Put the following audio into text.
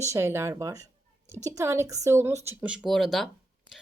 Şeyler var. İki tane kısa yolunuz çıkmış bu arada.